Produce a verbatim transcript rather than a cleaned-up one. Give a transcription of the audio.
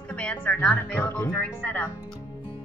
Commands are not available during setup.